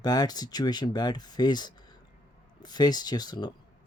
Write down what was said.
Bad situation, bad phase face చేస్తున్నాం.